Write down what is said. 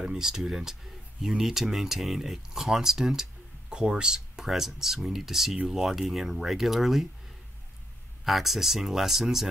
Student, you need to maintain a constant course presence. We need to see you logging in regularly, accessing lessons.